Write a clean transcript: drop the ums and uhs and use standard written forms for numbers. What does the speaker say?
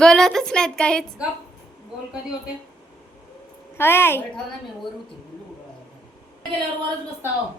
गोल होतच नाहीत काहीच. गप, गोल कधी होते? होय आई. वर ठेव ना, मी वर होते. गेल्यावर वरच बसता हो.